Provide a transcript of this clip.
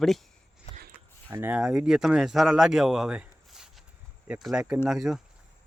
પડી. અને આ વિડીયો તમે સારા લાગ્યા હો, હવે એક લાઈક કરી નાખજો.